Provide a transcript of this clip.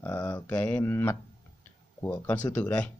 cái mặt của con sư tử đây.